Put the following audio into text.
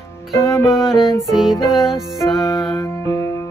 Come on and see the sun.